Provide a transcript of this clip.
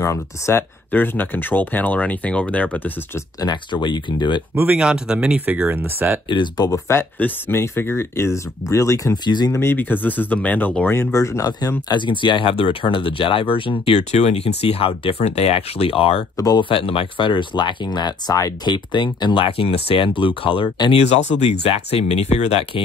Around with the set. There isn't a control panel or anything over there, but this is just an extra way you can do it. Moving on to the minifigure in the set, it is Boba Fett. This minifigure is really confusing to me because this is the Mandalorian version of him. As you can see, I have the Return of the Jedi version here too, and you can see how different they actually are. The Boba Fett in the Microfighter is lacking that side cape thing and lacking the sand blue color. And he is also the exact same minifigure that came